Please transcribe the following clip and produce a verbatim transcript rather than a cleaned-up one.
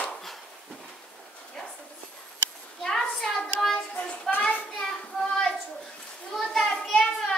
Я в садочку спать не хочу. Ну таке.